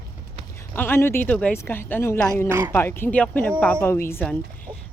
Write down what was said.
Ang ano dito guys, kahit anong layo ng park, hindi ako pinagpapawisan.